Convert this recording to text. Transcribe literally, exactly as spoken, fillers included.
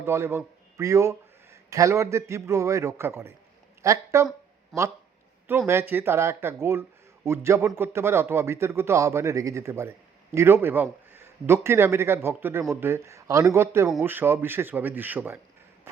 দল এবং প্রিয় খেলোয়াড়দের তীব্রভাবে রক্ষা করে। একটা মাত্র ম্যাচে তারা একটা গোল উদযাপন করতে পারে অথবা বিতর্কিত আহ্বানে রেগে যেতে পারে। ইউরোপ এবং দক্ষিণ আমেরিকার ভক্তদের মধ্যে আনুগত্য এবং উৎসাহ বিশেষভাবে দৃশ্যমান।